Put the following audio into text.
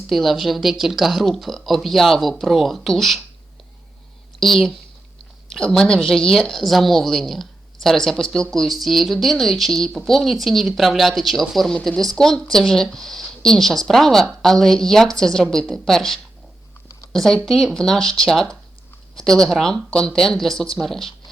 Вже в декілька груп об'яву про туш, і в мене вже є замовлення. Зараз я поспілкуюся з цією людиною, чи їй по повній ціні відправляти, чи оформити дисконт. Це вже інша справа, але як це зробити? Перше, зайти в наш чат в Telegram «Контент для соцмереж».